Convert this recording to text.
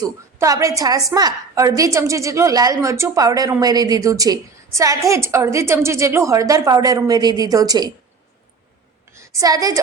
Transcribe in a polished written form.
તો આપણે છાશમાં અડધી ચમચી જેટલું લાલ મરચું પાવડર ઉમેરી દીધું છે, સાથે જ અડધી ચમચી જેટલું હળદર પાવડર ઉમેરી દીધો છે, સાથે જ.